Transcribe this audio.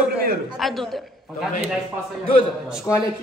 Primeiro. A Duda. Duda, escolhe aqui.